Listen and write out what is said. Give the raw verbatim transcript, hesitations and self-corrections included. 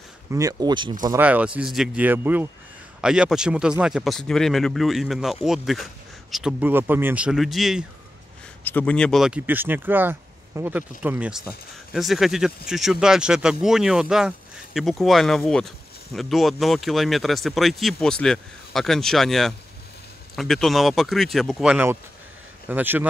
Мне очень понравилось везде, где я был. А я почему-то, знаете, в последнее время люблю именно отдых, чтобы было поменьше людей, чтобы не было кипишняка. Вот это то место. Если хотите чуть-чуть дальше, это Гонио, да. И буквально вот до одного километра, если пройти после окончания бетонного покрытия, буквально вот начиная.